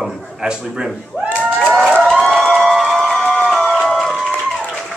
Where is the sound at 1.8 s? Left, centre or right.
Centre.